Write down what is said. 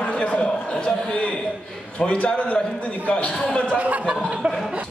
했어요. 어차피 저희 자르느라 힘드니까 이쪽만 자르면 되거든요.